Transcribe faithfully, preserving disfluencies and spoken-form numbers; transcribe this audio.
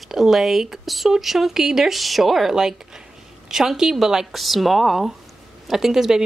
Leg, so chunky. They're short, like chunky, but like small. I think this baby